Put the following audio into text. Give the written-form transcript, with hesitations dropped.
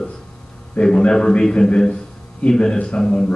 They will never be convinced, even if someone